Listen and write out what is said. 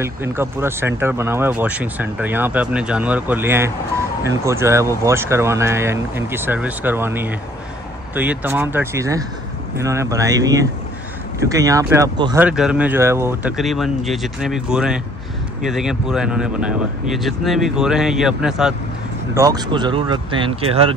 इनका पूरा सेंटर बना हुआ है, वॉशिंग सेंटर। यहाँ पे अपने जानवर को ले आएँ, इनको जो है वो वॉश करवाना है या इनकी सर्विस करवानी है, तो ये तमाम तर चीज़ें इन्होंने बनाई हुई हैं। क्योंकि यहाँ पे आपको हर घर में जो है वो तकरीबन ये जितने भी गोरे हैं, ये देखें पूरा इन्होंने बनाया हुआ है। ये जितने भी गोरे हैं ये अपने साथ डॉग्स को ज़रूर रखते हैं। इनके हर